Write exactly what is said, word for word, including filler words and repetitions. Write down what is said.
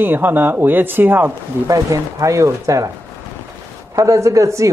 以后呢，五月七号礼拜天他又再来，他的这个自由。